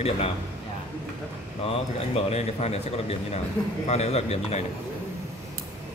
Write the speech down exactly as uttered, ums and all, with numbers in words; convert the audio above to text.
Điểm nào? Đó, thì anh mở lên cái file này sẽ có đặc điểm như nào. File này có đặc điểm như này này.